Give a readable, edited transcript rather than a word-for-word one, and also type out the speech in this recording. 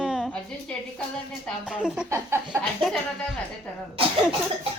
ಅಜ್ಜನ್ ಚಡ್ಡಿ ಕಲರ್ನೇ ಸಾಂಬಾರು. ಅಜ್ಜಿ ತರೋದಾದ್ರೆ ಅದೇ ತರೋದು.